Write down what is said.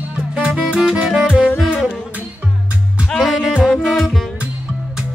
Are you done talking?